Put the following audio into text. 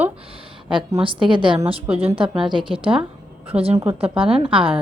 1 মাস থেকে 1.5 মাস পর্যন্ত আপনারা রেখে এটা ফ্রোজেন করতে পারেন। আর